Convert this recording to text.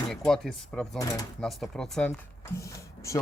Kład jest sprawdzony na 100%. Przy